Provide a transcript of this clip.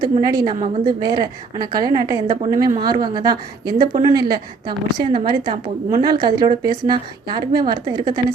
முன்னாடி நம்ம வந்து வேறு, ஆனால் கல்யாணம் ஆகிட்டா எந்த பொண்ணுமே மாறுவாங்க தான். எந்த பொண்ணுன்னு இல்லை, தான் புருஷன் இந்த மாதிரி தான் முன்னாள் காதலியோட பேசுனா யாருக்குமே வருத்தம் இருக்கத்தானே.